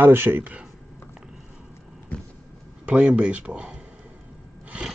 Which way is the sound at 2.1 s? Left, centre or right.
Left.